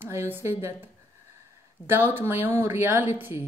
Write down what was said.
I will say that doubt my own reality.